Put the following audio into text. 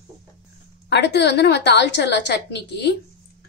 அடுத்தது வந்து நம்ம தாளிச்சிடலாம் சட்னிக்கு.